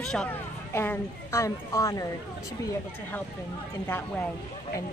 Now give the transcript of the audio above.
Shop, and I'm honored to be able to help in that way. And